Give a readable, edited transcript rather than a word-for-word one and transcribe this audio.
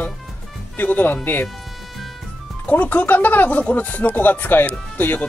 っていうことなんで、この空間だからこそこのすのこが使えるということ。